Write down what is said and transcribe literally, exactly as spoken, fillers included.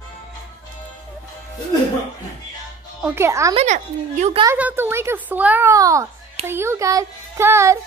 Okay, I'm gonna, you guys have to make a swirl. So you guys could.